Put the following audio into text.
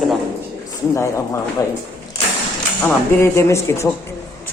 Bismillahirrahmanirrahim. Anam biri demiş ki çok.